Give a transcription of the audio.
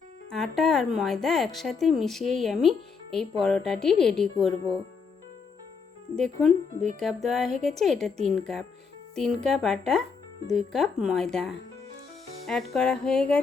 আটা আর ময়দা একসাথে মিশিয়েই আমি এই পরোটাটি রেডি করব। দেখুন, 2 কাপ দেওয়া হয়ে গেছে, এটা 3 কাপ। 3 কাপ আটা, 2 কাপ ময়দা অ্যাড করা হয়ে গেছে।